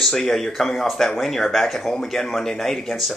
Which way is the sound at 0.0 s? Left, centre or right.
Centre.